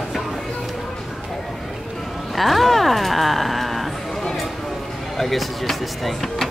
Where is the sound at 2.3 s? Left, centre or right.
Centre.